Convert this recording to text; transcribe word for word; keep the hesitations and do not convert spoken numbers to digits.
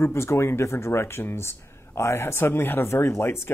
Group was going in different directions. I suddenly had a very light schedule.